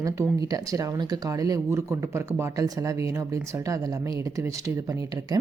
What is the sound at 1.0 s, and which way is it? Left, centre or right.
Speech, right.